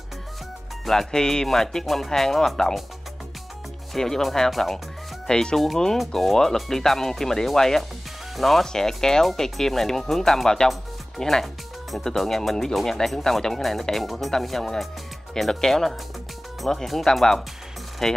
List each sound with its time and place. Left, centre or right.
0.8 s speech: centre
3.9 s speech: centre
5.2 s speech: centre
11.1 s music: centre
12.0 s speech: centre